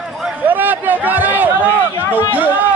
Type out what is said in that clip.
Get up, Delgado! Is no good.